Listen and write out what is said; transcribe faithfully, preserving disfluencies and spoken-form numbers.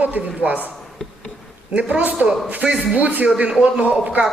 Від вас. Не просто в Фейсбуці один одного обкакувати.